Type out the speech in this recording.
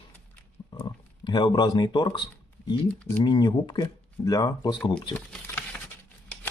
Г-образний торкс і змінні губки для плоскогубців.